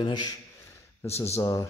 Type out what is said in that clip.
Finish. This is a